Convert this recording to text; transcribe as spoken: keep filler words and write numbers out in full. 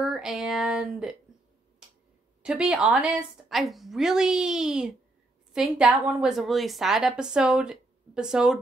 And to be honest, I really think that one was a really sad episode episode.